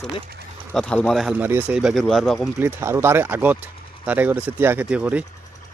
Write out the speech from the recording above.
তাত হাল মাৰি আছে। এইভাগে ৰোৱা ৰোৱা কমপ্লিট। আৰু তাৰে আগত আছে তিয়ঁহ খেতি কৰি।